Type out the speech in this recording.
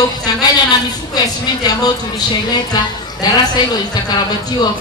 Ukichanganya na mifuko ya simenti ambayo tulishaileta, darasa hilo litakarabatiwa.